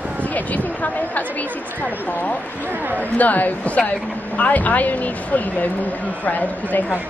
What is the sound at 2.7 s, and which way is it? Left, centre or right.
Speech, right.